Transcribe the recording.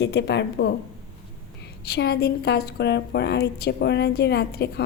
যেতে পারবো। সারাদিন কাজ করার পর আর ইচ্ছে করে না যে রাত্রে খাওয়া।